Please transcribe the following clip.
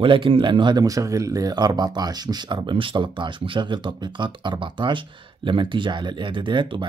ولكن لأنه هذا مشغل 14 مش 13، مشغل تطبيقات 14. لما تيجي على الإعدادات وبعد.